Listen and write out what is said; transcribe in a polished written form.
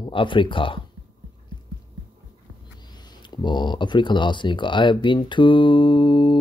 Africa. 뭐 아프리카 나왔으니까 I have been to.